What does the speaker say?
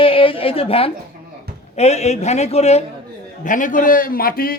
এই যে ভ্যান, এই ভ্যানে করে মাটি।